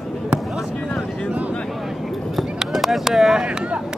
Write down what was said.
ナイス。